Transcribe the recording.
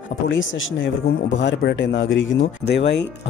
അപ്പോൾ ഈ സെഷൻ ഏവർക്കും ഉപകാരപ്പെടട്ടെ എന്ന് ആഗ്രഹിക്കുന്നു. ദയവായി.